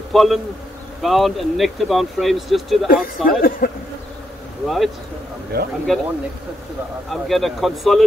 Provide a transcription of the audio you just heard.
Pollen bound and nectar bound frames just to the outside. Right? Yeah. I'm gonna consolidate.